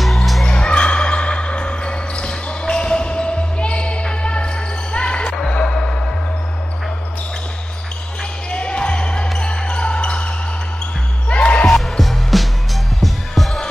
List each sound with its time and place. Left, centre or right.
0.0 s music: centre
0.5 s basketball bounce: left
4.9 s music: left
8.5 s basketball bounce: left
11.2 s music: left
11.8 s music: centre